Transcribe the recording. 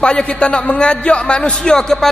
Supayo kito nok mengajok manusio kepado